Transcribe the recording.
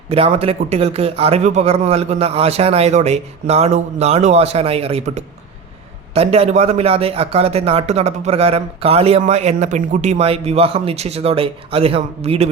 ഗ്രാമത്തിലെ കുട്ടികൾക്ക് അറിവ് പകർന്നു നൽകുന്ന ആശാനായതോടെ നാണു നാണു ആശാനായി അറിയപ്പെട്ടു. തന്റെ അനുവാദമില്ലാതെ അക്കാലത്തെ നാട്ടുനടപ്പ് പ്രകാരം കാളിയമ്മ എന്ന പെൺകുട്ടിയുമായി വിവാഹം നിശ്ചയിച്ചതോടെ അദ്ദേഹം വീട്.